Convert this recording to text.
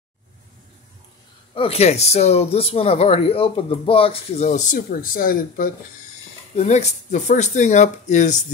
Okay, so this one I've already opened the box because I was super excited, but the first thing up is